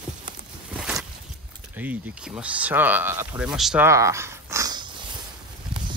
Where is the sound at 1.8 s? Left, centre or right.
Centre.